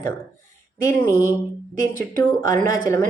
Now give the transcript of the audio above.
దీని చుట్టూ అరుణాచలం.